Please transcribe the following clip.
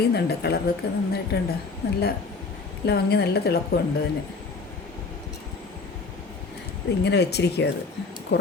കളറൊക്കെ നന്നായിട്ടുണ്ട്. നല്ല നല്ല ഭംഗി, നല്ല തിളക്കമുണ്ട് അതിന്. ഇതിങ്ങനെ വെച്ചിരിക്കുക അത്.